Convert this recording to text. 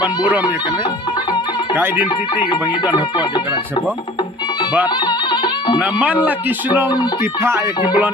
Ban burom ya kene ka identity ke bangidan hapo jo karat sabong but naman laki sinong ki pha ya ki.